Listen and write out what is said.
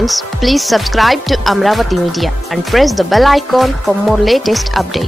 Please subscribe to Amravati Media and press the bell icon for more latest updates.